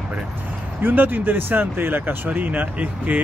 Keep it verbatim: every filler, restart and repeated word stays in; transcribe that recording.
Y un dato interesante de la casuarina es que